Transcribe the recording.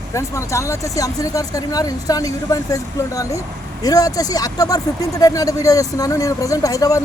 Friends, మన channel వచ్చేసి Hamsini cars Karimnagar Insta and YouTube and ఫేస్బుక్లో ఉంటుందండి. ఈరోజు వచ్చేసి October 15th date నాటి వీడియో చేస్తున్నాను. నేను ప్రజెంట్ హైదరాబాద్.